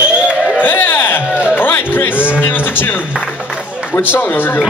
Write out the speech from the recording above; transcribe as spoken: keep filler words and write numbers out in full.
Yeah! All right, Chris, give us the tune. Which song are we going?